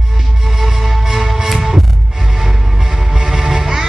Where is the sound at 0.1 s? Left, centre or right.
Centre.